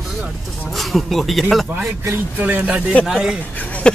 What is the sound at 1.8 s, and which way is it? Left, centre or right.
Speech, right.